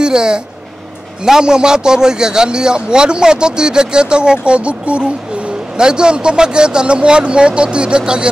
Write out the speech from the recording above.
Namwe matwarwo igegania mwarimũ atũtindĩkĩte gũkũ thukuru na ithuĩ nĩtũmakĩte nĩ mwarimũ ũtũtindĩkagĩra.